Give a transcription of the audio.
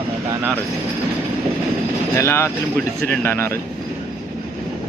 അനാറ് എല്ലാത്തിലും പിടിച്ചിട്ടുണ്ട് അനാറ്.